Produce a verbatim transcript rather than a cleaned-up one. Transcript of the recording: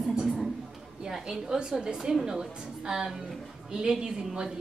Asante sana. Yeah, and also on the same note, um, ladies in modeling.